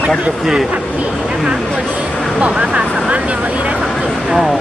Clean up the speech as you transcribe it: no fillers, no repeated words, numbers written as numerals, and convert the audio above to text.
การขับขี่ ขับขี่นะคะ ตัวนี้บอกอะค่ะ สามารถ memory ได้2จุด อ๋อ